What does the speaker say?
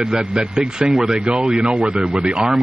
That big thing where they go, you know, where the arm